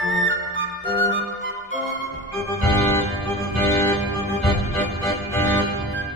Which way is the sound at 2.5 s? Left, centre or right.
Centre.